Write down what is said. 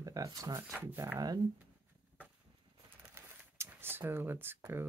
But that's not too bad. So let's go